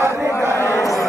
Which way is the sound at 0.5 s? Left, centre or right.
Left.